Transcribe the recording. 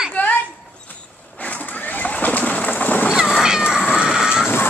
Good.